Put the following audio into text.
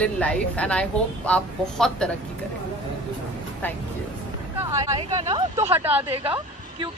In life and I hope आप बहुत तरक्की करें। Thank you. आएगा ना तो हटा देगा क्योंकि।